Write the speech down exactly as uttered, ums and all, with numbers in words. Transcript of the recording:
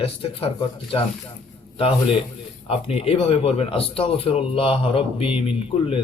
ইস্তেগফার করতে চান, তাহলে আপনি এভাবে পড়বেন, আস্তাগফিরুল্লাহ রব্বি মিন কুল্লি।